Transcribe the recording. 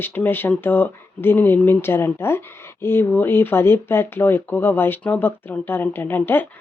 ఎస్టిమేషన్తో దీన్ని నిర్మించారంట. ఈ ఫరీద్పేటలో ఎక్కువగా వైష్ణవ భక్తులు ఉంటారంట. అంటే.